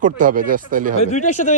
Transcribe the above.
করতে হবে, জাস্ট তাহলে হবে। দুইটার সাথে।